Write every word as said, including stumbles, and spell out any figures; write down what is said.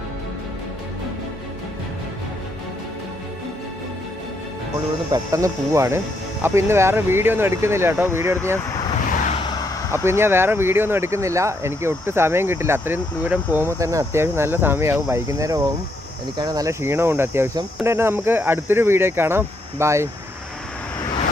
നമ്മൾ ഇവിടുന്ന് പെട്ടെന്ന് പോവാണ്. അപ്പോൾ ഇന്ന് വേറെ വീഡിയോ ഒന്നും എടുക്കുന്നില്ല കേട്ടോ. വീഡിയോ എടുത്ത് ഞാൻ അപ്പോൾ ഇന്ന് ഞാൻ വേറെ വീഡിയോ ഒന്നും എടുക്കുന്നില്ല. എനിക്ക് ഒട്ടും സമയം കിട്ടില്ല. അത്രയും ദൂരം പോകുമ്പോൾ തന്നെ അത്യാവശ്യം നല്ല സമയമാവും, വൈകുന്നേരമാവും. എനിക്കാണെങ്കിൽ നല്ല ക്ഷീണമുണ്ട് അത്യാവശ്യം. അതുകൊണ്ട് തന്നെ നമുക്ക് അടുത്തൊരു വീഡിയോ കാണാം. ബൈ.